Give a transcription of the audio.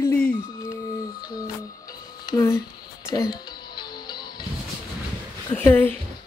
9, 10. Okay.